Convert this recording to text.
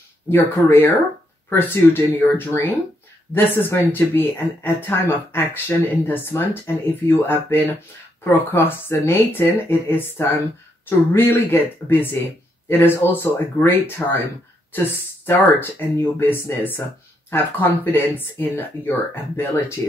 Your career, pursuing your dream. This is going to be a time of action in this month. And if you have been procrastinating, it is time to really get busy. It is also a great time to start a new business. Have confidence in your ability.